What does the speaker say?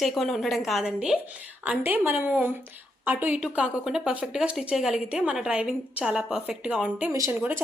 చేయకుండా ఉండడం కాదండి. అంటే మనము అటు ఇటు కాకోకుండా పర్ఫెక్ట్గా స్టిచ్ చేయగలిగితే మన డ్రైవింగ్ చాలా పర్ఫెక్ట్గా ఉంటే మిషన్ కూడా.